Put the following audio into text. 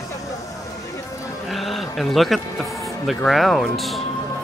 And look at the ground.